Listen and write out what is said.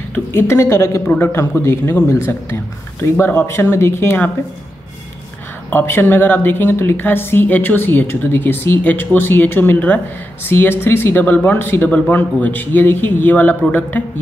तो इतने तरह के प्रोडक्ट हमको देखने को मिल सकते हैं। तो एक बार ऑप्शन में देखिए, यहाँ पे ऑप्शन में अगर आप देखेंगे तो लिखा है CHO CHO, तो देखिए CHO CHO मिल रहा है, CH3 C double bond C double bond OH, ये देखिए ये वाला प्रोडक्ट है।